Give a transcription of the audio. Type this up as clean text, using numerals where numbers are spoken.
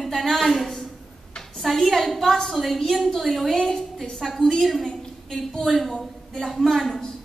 Ventanales, salir al paso del viento del oeste, sacudirme el polvo de las manos.